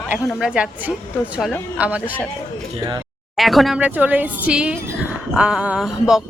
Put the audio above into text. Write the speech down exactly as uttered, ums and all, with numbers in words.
এখন আমরা যাচ্ছি, তো চলো আমাদের সাথে। এখন আমরা চলে এসেছি।